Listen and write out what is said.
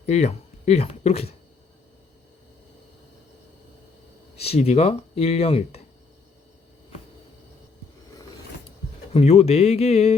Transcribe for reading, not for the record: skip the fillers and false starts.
1, 0, 1, 0 이렇게 돼. CD가 1, 0일 때. 그럼 요 네 개의